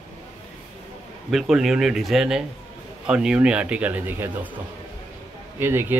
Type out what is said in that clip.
बिल्कुल new new design है और new new article है। देखिए दोस्तों, ये देखिए।